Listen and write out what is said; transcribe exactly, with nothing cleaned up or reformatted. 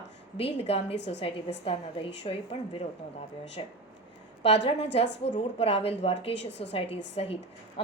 Bill ગામની society વિસ્તારના રહીશોએ પણ વિરોધ નોંધાવ્યો છે. પાદરાના જાસપુર રોડ પર આવેલ દ્વારકેશ સોસાયટી સહિત.